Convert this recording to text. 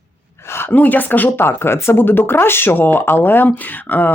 Ну, я скажу так, це буде до кращого, але.